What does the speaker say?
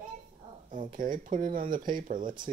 Okay, put it on the paper. Let's see.